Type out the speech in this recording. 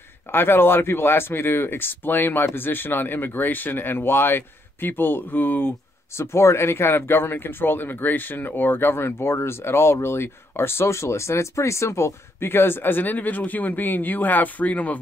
I've had a lot of people ask me to explain my position on immigration and why people who support any kind of government-controlled immigration or government borders at all really are socialists. And it's pretty simple because as an individual human being, you have freedom of